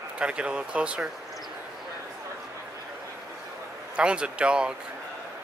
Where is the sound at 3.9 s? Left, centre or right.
Centre.